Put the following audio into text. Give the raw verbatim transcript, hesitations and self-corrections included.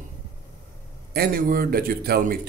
Anywhere that you tell me.